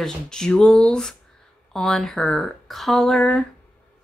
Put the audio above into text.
There's jewels on her collar.